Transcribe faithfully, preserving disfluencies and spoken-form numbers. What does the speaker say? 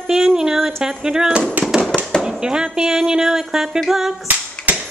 Happy and you know it, tap your drum. If you're happy and you know it, clap your blocks.